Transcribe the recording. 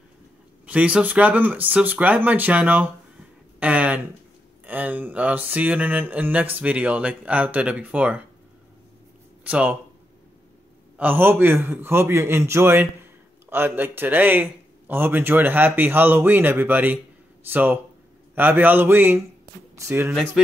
Please subscribe my channel, and I'll see you in the next video, like after the before. So I hope you enjoyed like today. I hope you enjoyed a happy Halloween, everybody. So happy Halloween. See you in the next video.